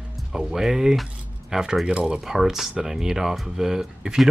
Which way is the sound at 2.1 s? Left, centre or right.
Centre.